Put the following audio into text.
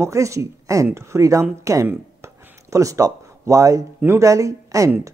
Democracy and Freedom Camp. Full stop. While New Delhi and